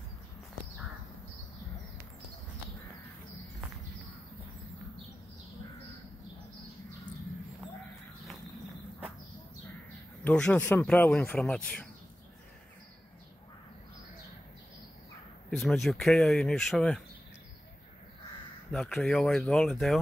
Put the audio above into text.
Dužan sam pravu informaciju. Između Keja i Nišave, dakle i ovaj dole deo.